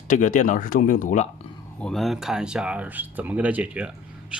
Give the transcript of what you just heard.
这个电脑是中病毒了，我们看一下怎么给它解决。